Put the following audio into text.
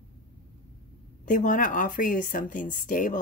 They want to offer you something stable.